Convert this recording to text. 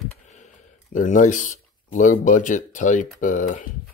They're nice, low budget type.